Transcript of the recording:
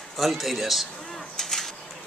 હલ થઈ જશે.